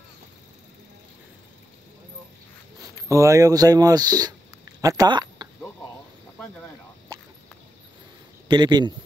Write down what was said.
おはようございます。あった？どこ？ジャパンじゃないの？フィリピン。